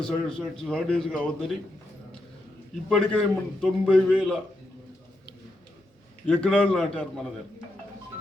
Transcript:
Shortage కావద్దని ఇప్పటికే 90,000 ఎకరాలు నాటారు మన దగ్గర.